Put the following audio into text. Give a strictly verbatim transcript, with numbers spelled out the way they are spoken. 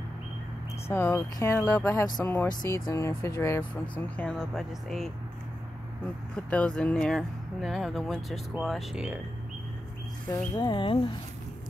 So cantaloupe, I have some more seeds in the refrigerator from some cantaloupe I just ate. Put those in there. And then I have the winter squash here. So then